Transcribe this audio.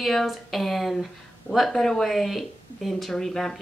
And what better way than to revamp